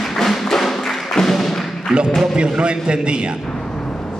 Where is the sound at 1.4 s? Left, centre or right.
Centre.